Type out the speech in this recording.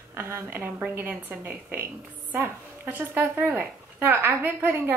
And I'm bringing in some new things. So let's just go through it. So I've been putting